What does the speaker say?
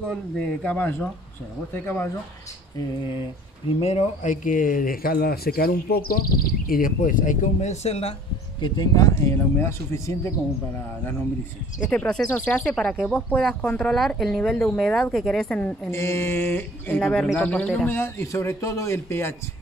De caballo, o sea, la bosta de caballo, primero hay que dejarla secar un poco y después hay que humedecerla, que tenga la humedad suficiente como para las lombrices. Este proceso se hace para que vos puedas controlar el nivel de humedad que querés en la vermicompostera. El nivel de humedad y sobre todo el pH.